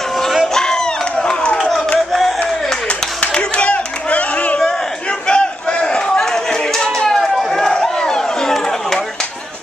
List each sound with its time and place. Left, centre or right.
1.2 s clapping: left
3.2 s clapping: left
5.3 s crowd: centre
7.7 s a sound: centre